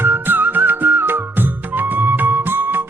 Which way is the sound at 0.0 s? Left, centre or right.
Right.